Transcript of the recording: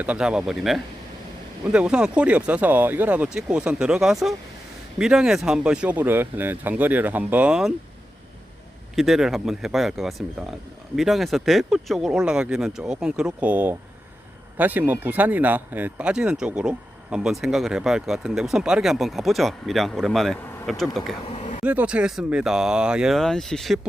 딱 잡아버리네. 근데 우선 콜이 없어서 이거라도 찍고 우선 들어가서 밀양에서 한번 쇼부를, 장거리를 한번 기대를 한번 해봐야 할 것 같습니다. 밀양에서 대구 쪽으로 올라가기는 조금 그렇고 다시 뭐 부산이나 빠지는 쪽으로 한번 생각을 해봐야 할 것 같은데 우선 빠르게 한번 가보죠. 밀양 오랜만에. 그럼 좀 이따 올게요. 네, 도착했습니다. 11시 10분.